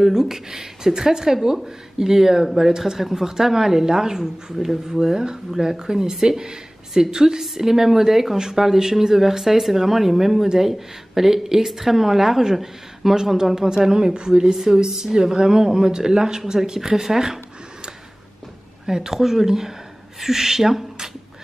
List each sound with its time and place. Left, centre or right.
0.0 s speech: centre
14.4 s speech: centre
18.9 s speech: centre